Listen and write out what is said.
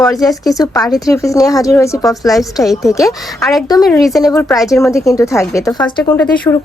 Gorgeous কিছু party three piece নিয়ে হাজির হয়েছি পপস লাইফস্টাইল থেকে, আর একদমই রিজনেবল প্রাইজের মধ্যে কিন্তু থাকবে। তো ফার্স্টে কোনটা দিয়ে শুরু?